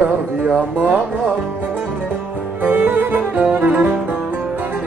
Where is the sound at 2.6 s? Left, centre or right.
Right.